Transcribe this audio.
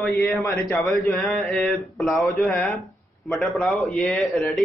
तो ये हमारे चावल जो है, पुलाव जो है, मटर पुलाव, ये रेडी।